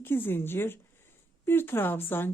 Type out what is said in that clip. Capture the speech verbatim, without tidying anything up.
İki zincir, bir trabzan.